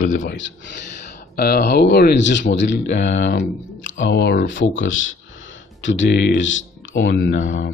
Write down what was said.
Device. However, in this model, our focus today is on